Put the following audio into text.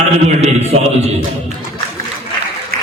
നാടിനു വേണ്ടി സ്വാഗതം ചെയ്യുന്നു.